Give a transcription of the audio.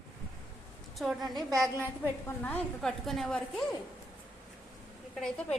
చూడండి, బ్యాగ్లో అయితే పెట్టుకున్నా. ఇంకా కట్టుకునే వరకు ఇక్కడైతే.